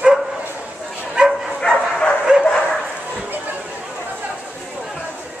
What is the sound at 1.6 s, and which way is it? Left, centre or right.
Bow-wow, centre.